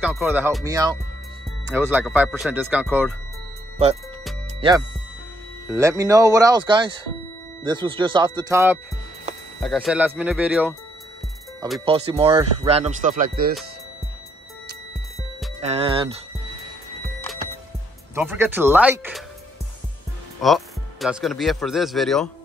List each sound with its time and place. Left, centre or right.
0.0 s speech: centre
4.6 s speech: centre
11.8 s speech: centre
15.6 s speech: centre
18.1 s speech: centre
20.4 s speech: centre